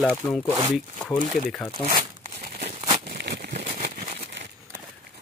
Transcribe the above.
आप लोगों को अभी खोल के दिखाता हूँ।